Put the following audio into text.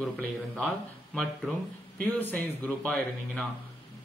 குரூப்ல இருந்தால் மற்றும் பியூர் சயின்ஸ் குரூப்பா இருந்தீங்கன்னா.